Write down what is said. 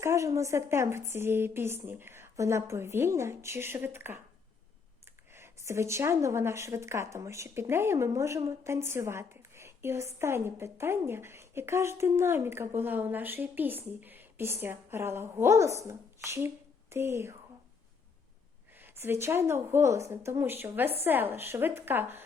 Скажемо за темп цієї пісні, вона повільна чи швидка? Звичайно, вона швидка, тому що під нею ми можемо танцювати. І останнє питання, яка ж динаміка була у нашій пісні? Пісня грала голосно чи тихо? Звичайно, голосно, тому що весела, швидка.